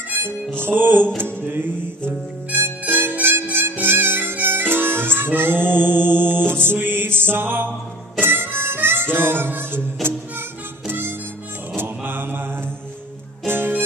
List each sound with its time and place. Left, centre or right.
0.6 s music: right
3.4 s harmonica: right
5.9 s music: right
8.2 s harmonica: right
10.0 s music: centre
10.9 s harmonica: right
11.7 s mantra: right
13.5 s music: right